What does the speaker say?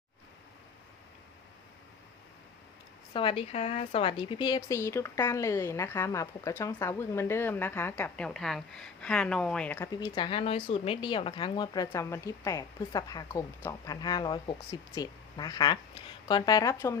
สวัสดีค่ะ สวัสดีพี่พี่ FC ทุกท่านเลยนะคะ มาพบกับช่องสาววึงเหมือนเดิมนะคะ กับแนวทางฮานอยนะคะพี่พี่จ๋าฮานอยสูตรเม็ดเดียวนะคะ งวดประจำวันที่ 8 พฤษภาคม 2567 นะคะ ก่อนไปรับชม